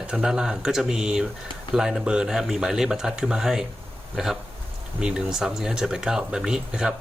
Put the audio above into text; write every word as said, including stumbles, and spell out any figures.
ทางด้านล่างก็จะมี line number นะฮะมีหมายเลขบรรทัดขึ้นมาให้นะครับ มี หนึ่ง สาม สี่ ห้า เจ็ด แปด เก้า แบบนี้นะครับ